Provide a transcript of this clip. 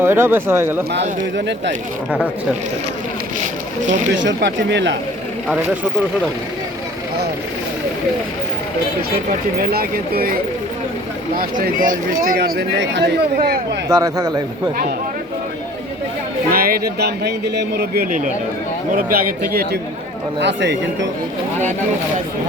এটাও বেচা হয়ে গেল। মাল দুইজনের তাই। আচ্ছা আচ্ছা। 2400 পাটি মেলা। আর এটা 1700 টাকা। 2400 পাটি মেলা, কিন্তু এই লাস্টে 10-20 টাকার জন্য খালি দাঁড়ায় থাকা লাগবে। না, এটার দাম ভেঙে দিলে মুরব্বিও নিল না। মুরব্বি আগে থেকে এটি আছে কিন্তু।